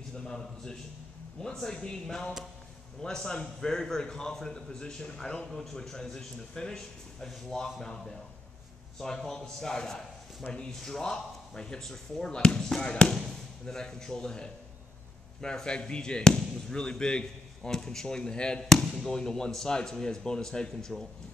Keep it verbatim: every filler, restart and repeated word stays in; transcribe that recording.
To the mounted position. Once I gain mount, unless I'm very, very confident in the position, I don't go to a transition to finish. I just lock mount down. So I call it the skydive. My knees drop, my hips are forward like I'm skydiving, and then I control the head. As a matter of fact, B J was really big on controlling the head and going to one side, so he has bonus head control.